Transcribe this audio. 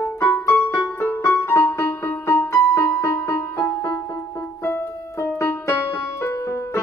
(no speech)